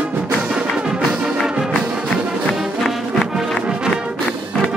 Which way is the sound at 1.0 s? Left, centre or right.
Right.